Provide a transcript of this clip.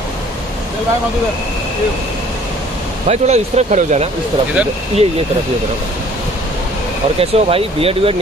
चल भाई मधुकर। भाई थोड़ा इस तरफ खड़े हो जाना, इस तरफ, ये तरफ, ये तरफ। और कैसे हो भाई, बियर्ड वियर्ड?